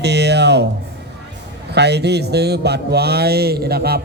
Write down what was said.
เดียว ใครที่ซื้อบัตรไว้นะครับ